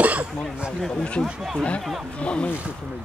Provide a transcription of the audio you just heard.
Hein?